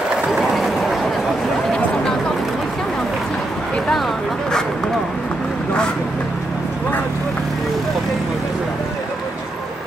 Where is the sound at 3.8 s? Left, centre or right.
Centre.